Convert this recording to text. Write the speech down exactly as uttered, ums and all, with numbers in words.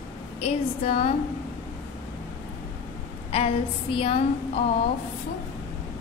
Is the L C M of.